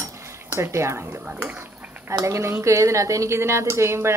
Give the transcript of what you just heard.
ചട്ടിയാണെങ്കിലും മതി. അല്ലെങ്കിൽ നിങ്ങൾക്ക് ഏതിനകത്ത്, എനിക്കിതിനകത്ത് ചെയ്യുമ്പോഴാണ്.